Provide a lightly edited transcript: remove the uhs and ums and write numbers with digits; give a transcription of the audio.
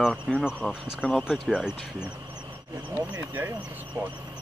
Ja, ek neem nog af. Ons kan altyd weer uitvee. Almie, het jy hom gespot?